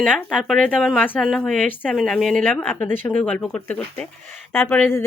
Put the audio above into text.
না। তারপরে তো আমার মাছ রান্না হয়ে এসেছে, আমি নামিয়ে নিলাম আপনাদের সঙ্গে গল্প করতে করতে। তারপরে।